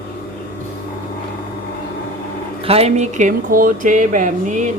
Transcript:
ใครมีเข็มโครเชต์แบบนี้